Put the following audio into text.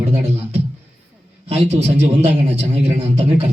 ಹೊಡೆದಾಡಲ್ಲ ಅಂತ. ಆಯಿತು, ಸಂಜೆ ಒಂದಾಗೋಣ, ಚೆನ್ನಾಗಿರೋಣ ಅಂತಲೇ.